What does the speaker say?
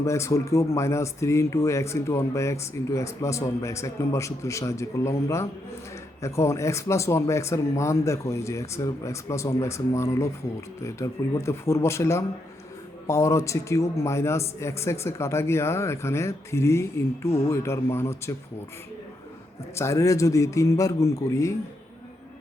By x whole cube minus three into x into one by x into x plus one by x, এক নম্বর সূত্রের সাহায্যে করলাম আমরা। এখন x plus one by এক্সের মান দেখো, এই যে x plus one by এক্সের মান হলো ফোর। তো এটার পরিবর্তে ফোর বসাইলাম, পাওয়ার হচ্ছে cube, minus x এক্সে কাটা গিয়া এখানে থ্রি ইন্টু এটার মান হচ্ছে ফোর। চারের যদি তিনবার গুণ করি।